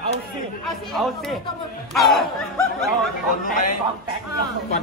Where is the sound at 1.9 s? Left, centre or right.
Centre.